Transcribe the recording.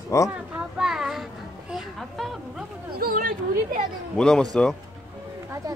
어? 봐봐. 아빠가 물어보더라. 이거 원래 조립해야 되는 뭐 남았어? 맞아.